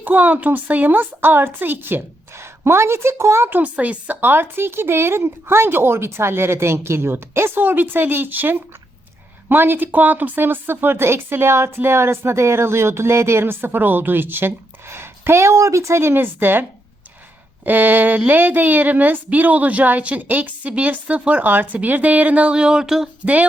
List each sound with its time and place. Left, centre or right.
0.0 s a woman's voice: right
3.6 s a woman's voice: centre
23.2 s a woman's voice: right